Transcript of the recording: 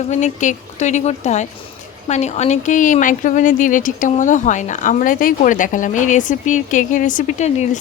ওভেনে কেক তৈরি করতে হয়, মানে অনেকেই এই মাইক্রোওভেনে দিলে ঠিকঠাক মতো হয় না, আমরা তাই করে দেখালাম। এই রেসিপির কেকের রেসিপিটা রিলস।